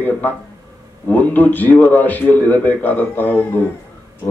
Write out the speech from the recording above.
ಒಂದು ಜೀವರಾಶಿಯಲ್ಲಿ ಇರಬೇಕಾದಂತಹ ಒಂದು.